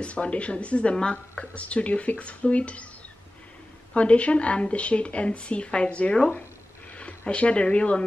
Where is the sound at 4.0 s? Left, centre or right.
Left.